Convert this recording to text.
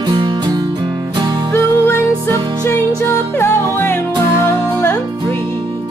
The winds of change are blowing wild and free.